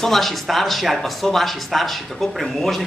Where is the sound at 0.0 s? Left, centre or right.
Centre.